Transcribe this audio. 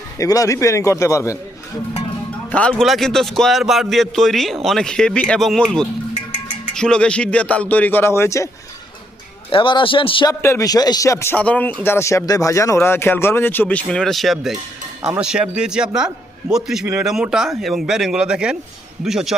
এগুলা রিপেয়ারিং করতে পারবেন। তালগুলা কিন্তু স্কোয়ার বার দিয়ে তৈরি, অনেক হেভি এবং মজবুত। সুলভের শীট দিয়ে তাল তৈরি করা হয়েছে। এবার আসেন শেপটের বিষয়। এই শেপ সাধারণ যারা শেপ দেয় ভাইজান, ওরা খেয়াল করবেন যে 24 মিলিমিটার শেপ দেয়। আমরা শেপ দিয়েছি আপনার 32 মিলিমিটার মোটা এবং ব্যারিংগুলো দেখেন 206।